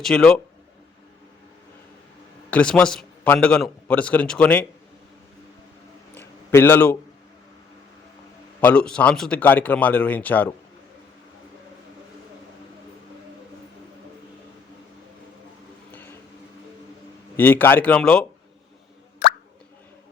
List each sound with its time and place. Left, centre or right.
0.0 s a man's voice: centre
2.5 s a man's voice: centre
6.1 s a sound: centre
8.6 s speech: centre
15.9 s a sound: centre
17.3 s speech: centre
19.2 s plop: left